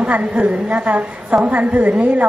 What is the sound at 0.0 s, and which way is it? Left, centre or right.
A woman's voice, right.